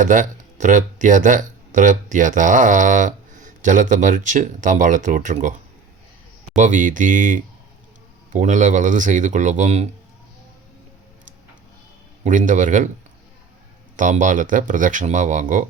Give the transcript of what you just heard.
திருப்தியத திருப்தியதா. ஜலத்தை மறித்து தாம்பாளத்தில் விட்டுருங்கோ. உபவீதி பூணலை வலது செய்து கொள்ளவும். முடிந்தவர்கள் தாம்பாளத்தை பிரதட்சணமாக வாங்கோ.